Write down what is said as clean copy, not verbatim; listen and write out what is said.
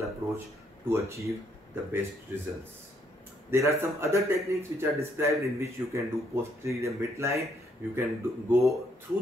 Approach to achieve the best results. There are some other techniques which are described in which you can do posterior midline, you can go through